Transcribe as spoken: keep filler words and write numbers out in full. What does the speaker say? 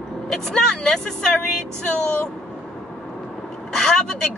It's not necessary to have a degree.